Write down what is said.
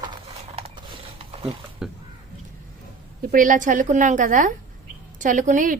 ఇప్పుడు ఇలా చల్లుకున్నాం కదా, చల్లుకుని.